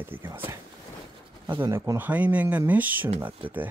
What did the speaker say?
といけません。あとね、この背面がメッシュになってて、